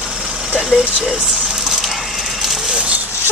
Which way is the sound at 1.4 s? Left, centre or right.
Centre.